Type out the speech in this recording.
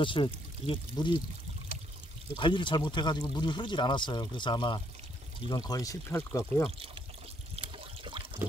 사실 이게 물이 관리를 잘 못해가지고 물이 흐르질 않았어요. 그래서 아마 이건 거의 실패할 것 같고요.